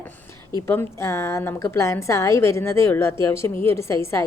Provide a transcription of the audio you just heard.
ഇപ്പം നമുക്ക് പ്ലാന്റ്സ് ആയി വരുന്നതേ ഉള്ളൂ. അത്യാവശ്യം ഈ ഒരു സൈസായി.